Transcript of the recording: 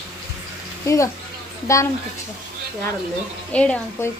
ఇదిగో దానం తెచ్చుకో. ఏడుంది? ఏడేమని పోయి.